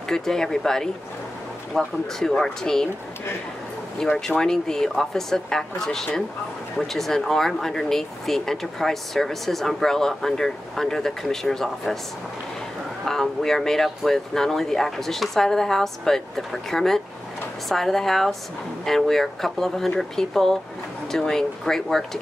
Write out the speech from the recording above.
Good day, everybody. Welcome to our team. You are joining the Office of Acquisition, which is an arm underneath the Enterprise Services umbrella under the Commissioner's Office. We are made up with not only the acquisition side of the house, but the procurement side of the house, and we are a couple of hundred people doing great work together.